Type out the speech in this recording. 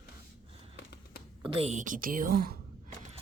Bu da iyi gidiyor.